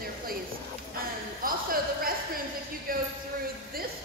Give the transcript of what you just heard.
There, please. Also, the restrooms, if you go through this